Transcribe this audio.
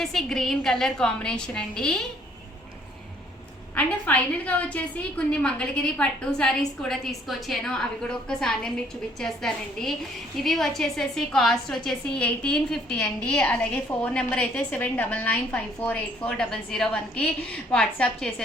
వచ్చేసి green colour combination అండి. And ఫైనల్గా వచ్చేసి కొన్ని మంగళగిరి పట్టు శారీస్ కూడా తీసుకొచ్చాను. అవి కూడా ఒక్కసారి నేను మీకు చూపించేస్తానండి. ఇవి వచ్చేసేసి కాస్ట్ వచ్చేసి 1850 అండి. అలాగే ఫోన్ నెంబర్ అయితే 7995484001కి వాట్సాప్ చేసే.